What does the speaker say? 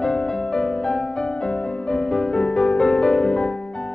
(no speech)